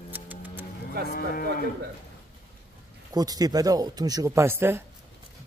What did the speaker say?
Buqa sifatda aka bular. Ko'ti tepada, tumshug'i pastda.